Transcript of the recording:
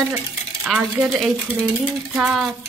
ئاگر ئەیکوڵێنین تا.